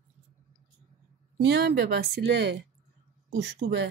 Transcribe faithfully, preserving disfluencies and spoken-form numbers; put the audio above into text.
میایم به وسیله گوشتکوب.